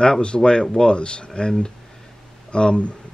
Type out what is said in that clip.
That was the way it was. And